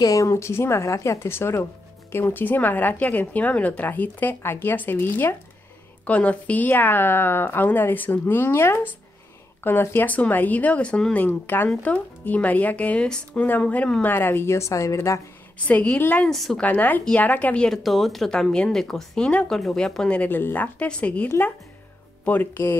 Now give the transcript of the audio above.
Que muchísimas gracias, tesoro. Que muchísimas gracias, que encima me lo trajiste aquí a Sevilla. Conocí a una de sus niñas, conocí a su marido, que son un encanto, y María, que es una mujer maravillosa, de verdad. Seguirla en su canal, y ahora que ha abierto otro también de cocina, que os lo voy a poner el enlace, seguirla, porque